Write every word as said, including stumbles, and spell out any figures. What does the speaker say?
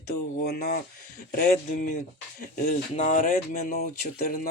На Redmi, е, на Redmi Note чотирнадцять.